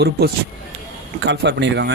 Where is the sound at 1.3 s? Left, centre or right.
Right.